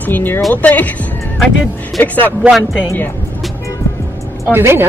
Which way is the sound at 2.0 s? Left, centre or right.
Left.